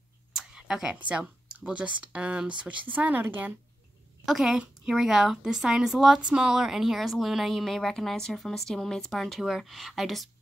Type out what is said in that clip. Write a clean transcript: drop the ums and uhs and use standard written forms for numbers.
Okay, so we'll just switch the sign out again. Okay, here we go. This sign is a lot smaller, and here is Luna. You may recognize her from a Stablemates Barn tour. I just